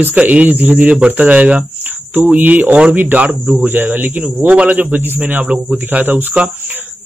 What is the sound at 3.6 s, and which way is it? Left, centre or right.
Speech, right.